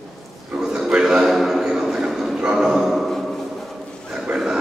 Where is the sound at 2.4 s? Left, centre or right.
Centre.